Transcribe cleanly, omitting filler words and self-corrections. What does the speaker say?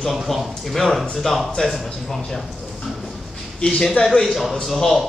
状况，有没有人知道在什么情况下？以前在锐角的时候。